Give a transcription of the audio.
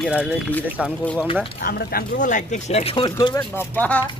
রাজবাড়ির দিঘিতে স্নান করবো আমরা। আমরা চান করবো, like share comment করবেন বাবা।